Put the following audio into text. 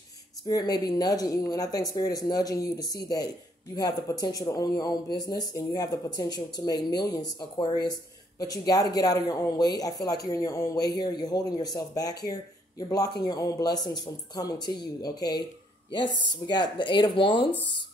Spirit may be nudging you, and I think Spirit is nudging you to see that you have the potential to own your own business and you have the potential to make millions, Aquarius, but you got to get out of your own way. I feel like you're in your own way here. You're holding yourself back here. You're blocking your own blessings from coming to you, okay? Yes, we got the Eight of Wands.